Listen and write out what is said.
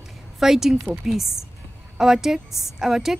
Fighting for peace. Our text.